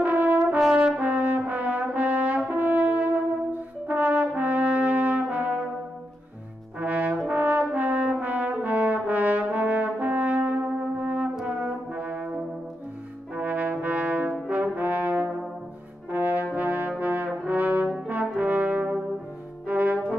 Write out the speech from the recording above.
(no speech)